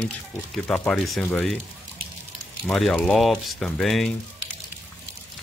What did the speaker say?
Porque está aparecendo aí. Maria Lopes também.